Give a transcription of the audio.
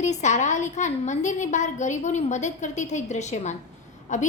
સારા અલી ખાન મંદિરની બહાર ગરીબોની મદદ કરતી થઈ દ્રશ્યમાન.